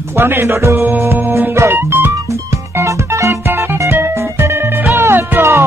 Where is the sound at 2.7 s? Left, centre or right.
Right.